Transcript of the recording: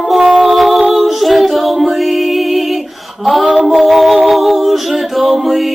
Може, то ми, а може, то ми.